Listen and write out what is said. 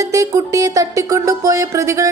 കുട്ടിയെ തട്ടിക്കൊണ്ടുപോയ പ്രതികളുടെ.